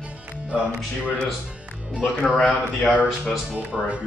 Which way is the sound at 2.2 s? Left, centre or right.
Centre.